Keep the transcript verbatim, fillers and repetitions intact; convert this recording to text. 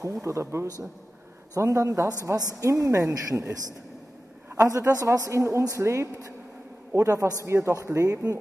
Gut oder böse, sondern das, was im Menschen ist. Also das, was in uns lebt oder was wir dort leben.